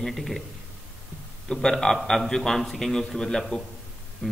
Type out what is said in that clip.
हैं, ठीक है। तो पर आप जो काम सीखेंगे उसके बदले आपको।